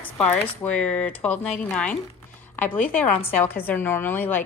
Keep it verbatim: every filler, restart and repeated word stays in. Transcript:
Bars were twelve ninety-nine. I believe they were on sale because they're normally like